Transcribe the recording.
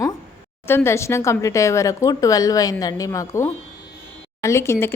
మొత్తం దర్శనం కంప్లీట్ అయ్యే వరకు 12 అయిందండి మాకు. మళ్ళీ కిందకి.